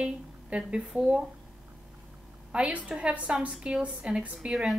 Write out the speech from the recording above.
That before I used to have some skills and experience.